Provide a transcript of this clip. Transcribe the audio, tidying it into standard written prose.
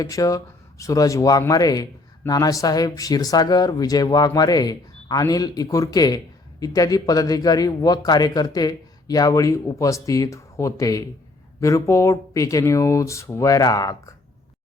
Suraj Waghmare, Nanasaheb Kshirsagar, Vijay Waghmare, Anil Ikurke इत्यादी पदाधिकारी व कार्यकर्ते यावेळी उपस्थित होते. Bureau report, PK news, Vairag.